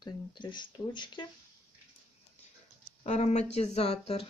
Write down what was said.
Они три штучки. Ароматизатор.